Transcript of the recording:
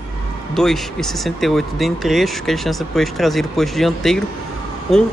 2,68 de entre-eixos, que é a distância para o eixo traseiro para o eixo dianteiro.